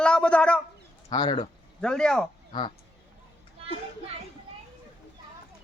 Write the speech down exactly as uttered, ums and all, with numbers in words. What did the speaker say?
લાવો બધો હાડો. હા, રેડો. જલ્દી આવો. હા.